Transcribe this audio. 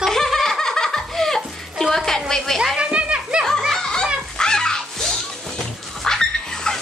Keluarkan. Wait, wait. No.